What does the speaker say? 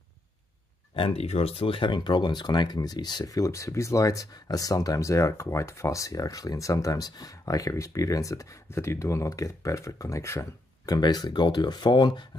And if you're still having problems connecting these Philips WiZ lights, as sometimes they are quite fussy actually, and sometimes I have experienced it that you do not get perfect connection. You can basically go to your phone.